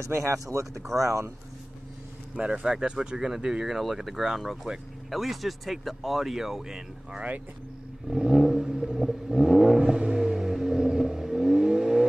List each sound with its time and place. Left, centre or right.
0.0 s speech: right
2.3 s speech: right
8.1 s vehicle: centre